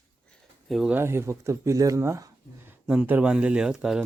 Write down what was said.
हे बघा, हे फक्त पिलर ना नंतर बांधलेले आहेत, कारण.